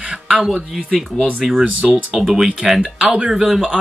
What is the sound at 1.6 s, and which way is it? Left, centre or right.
Speech, right.